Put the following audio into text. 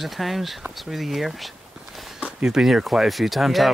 Of times through the years. You've been here quite a few times,